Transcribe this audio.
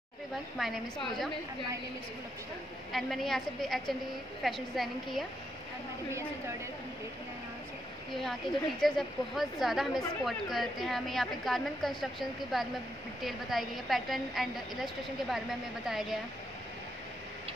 Everyone, my name is Pooja. And my name is Gulapsha. And मैंने यहाँ से HND fashion designing की है। And मैंने BSc third year complete किया है यहाँ से। ये यहाँ के जो टीचर्स हैं बहुत ज़्यादा हमें सपोर्ट करते हैं। हमें यहाँ पे गारमेंट कंस्ट्रक्शन के बारे में डिटेल बताई गई है, pattern and illustration के बारे में हमें बताया गया है।